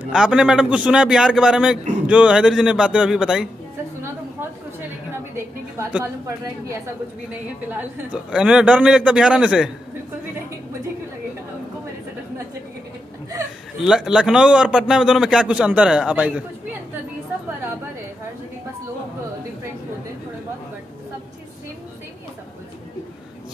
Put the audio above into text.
आपने मैडम कुछ सुना है बिहार के बारे में जो हैदरी जी ने बातें अभी बताई? सर सुना तो बहुत कुछ है, लेकिन अभी देखने के बाद मालूम पड़ रहा है कि ऐसा कुछ भी नहीं है फिलहाल। तो इन्हें डर नहीं लगता बिहार आने से? बिल्कुल भी नहीं, मुझे क्यों लगेगा, उनको मेरे से डरना चाहिए। लखनऊ और पटना में दोनों में क्या कुछ अंतर है? आप आई कुछ भी अंतर नहीं, सब बराबर है हर जगह, बस लोग डिफरेंट होते हैं थोड़े बहुत, बट सब चीज़ सेम सेम ही है सब कुछ।